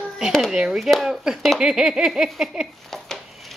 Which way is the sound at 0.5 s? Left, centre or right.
Centre.